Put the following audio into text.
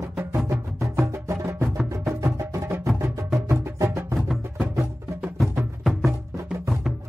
(no speech)